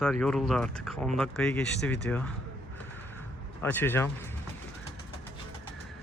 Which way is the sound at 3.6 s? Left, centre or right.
Centre.